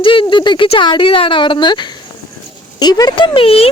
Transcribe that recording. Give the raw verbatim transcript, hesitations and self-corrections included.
മിനിറ്റത്തേക്ക് ചാടിയതാണ് അവിടുന്ന്. ഇവിടുത്തെ മെയിൻ.